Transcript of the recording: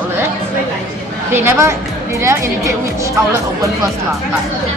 They never indicate which outlet opened first lah, but.